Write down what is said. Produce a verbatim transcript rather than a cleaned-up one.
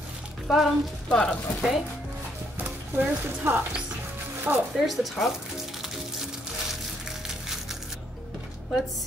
Bottom, bottom, okay? Where's the tops? Oh, there's the top. Let's